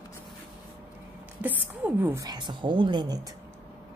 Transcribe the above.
The school roof has a hole in it.